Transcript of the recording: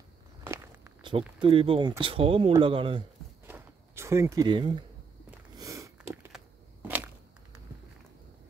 족두리봉 처음 올라가는 초행길임.